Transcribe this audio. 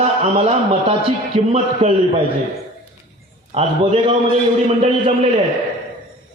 आम्हाला मताची किंमत कळली पाहिजे. आज बोधेगावमध्ये एवढी मंडळी जमलेली आहेत.